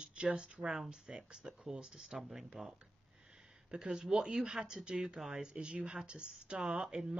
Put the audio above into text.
Just round 6 that caused a stumbling block. Because what you had to do, guys, is you had to start in